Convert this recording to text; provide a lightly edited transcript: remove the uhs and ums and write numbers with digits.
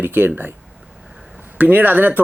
മരിക്കുകയുണ്ടായി. പിന്നീട് അതിനെ